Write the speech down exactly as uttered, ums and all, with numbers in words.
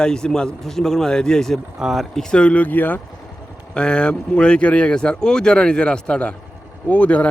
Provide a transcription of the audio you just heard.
আইছে, পশ্চিম বাগুর মাঝে দিয়ে আইছে। আর ইচ্ছা হইল গিয়া মুড়াই কেরিয়ে গেছে। আর ও দেখা নিজের রাস্তাটা, ও দেখা।